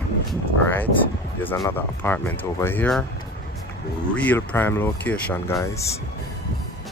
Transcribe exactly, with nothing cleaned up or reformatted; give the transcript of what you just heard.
All right, there's another apartment over here. Real prime location, guys.